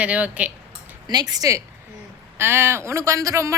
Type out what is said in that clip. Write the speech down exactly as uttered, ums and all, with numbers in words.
சரி, okay. Next, உனக்கு வந்து ரொம்ப.